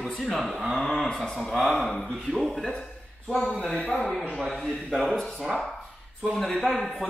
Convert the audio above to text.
Possible, hein, de 1, 500 grammes, 2 kilos peut-être. Soit vous n'avez pas, vous voyez, moi j'aurais utilisé les petites balles roses qui sont là. Soit vous n'avez pas et vous prenez